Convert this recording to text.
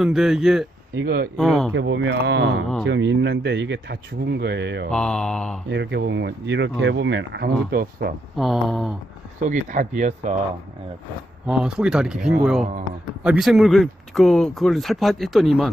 근데 이게 이거 이렇게 보면 지금 있는데 이게 다 죽은 거예요. 이렇게 보면 아무것도 없어. 속이 다 비었어. 이렇게. 아, 속이 다 이렇게 빈 거요. 아, 미생물 그걸 살포했더니만.